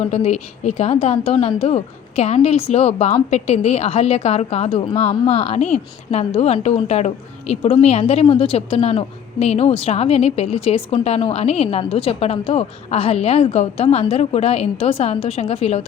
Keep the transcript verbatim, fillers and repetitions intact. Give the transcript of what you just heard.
ఉంటుంది. ఇక దాంతో నందు క్యాండిల్స్లో బాంబ్ పెట్టింది అహల్య కారు కాదు, మా అమ్మ అని నందు అంటూ ఉంటాడు. ఇప్పుడు మీ అందరి ముందు చెప్తున్నాను, నేను శ్రావ్యని పెళ్లి చేసుకుంటాను అని నందు చెప్పడంతో అహల్య, గౌతమ్ అందరూ కూడా ఎంతో సంతోషంగా ఫీల్ అవుతూ.